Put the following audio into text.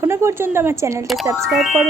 এখনও পর্যন্ত আমার চ্যানেলটা সাবস্ক্রাইব করো।